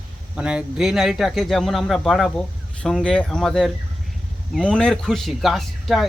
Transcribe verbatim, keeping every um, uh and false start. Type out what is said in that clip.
মানে গ্রিনারিটাকে যেমন আমরা বাড়াবো, সঙ্গে আমাদের মনের খুশি গাছটা।